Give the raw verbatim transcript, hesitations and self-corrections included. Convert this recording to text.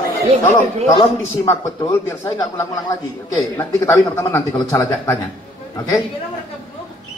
Tolong, tolong disimak betul biar saya nggak ulang-ulang lagi. Oke, nanti ketahui teman-teman nanti kalau salah tanya. Oke?